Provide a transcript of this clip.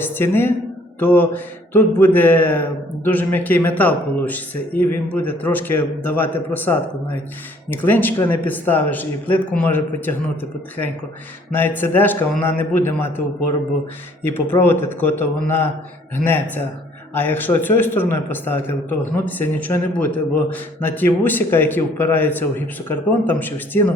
Стіни, то тут буде дуже м'який метал получиться, і він буде трошки давати просадку. Навіть ні клинчика не підставиш, і плитку може потягнути потихеньку. Навіть цедешка, вона не буде мати упору, бо і попробувати тако, то вона гнеться. А якщо цією стороною поставити, то гнутися нічого не буде, бо на ті вусика, які впираються в гіпсокартон там чи в стіну,